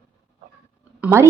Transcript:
మరి.